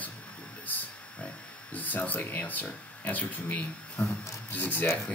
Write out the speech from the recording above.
Do this, right? Because it sounds like answer. Answer to me. Which is exactly.